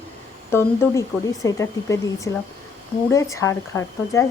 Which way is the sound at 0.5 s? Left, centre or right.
Centre.